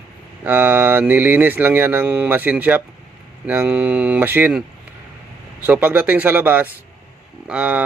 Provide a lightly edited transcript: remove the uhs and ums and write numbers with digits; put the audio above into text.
Nilinis lang yan ng machine shop, ng machine. So pagdating sa labas,